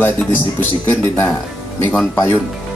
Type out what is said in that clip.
Didistribusikan dina minggon payun.